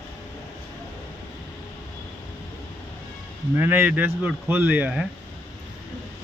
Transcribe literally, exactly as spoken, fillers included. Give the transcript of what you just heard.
मैंने ये डैशबोर्ड खोल लिया है।